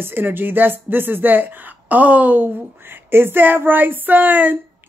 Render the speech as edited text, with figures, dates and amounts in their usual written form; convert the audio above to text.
Energy. This is that, oh, is that right, son?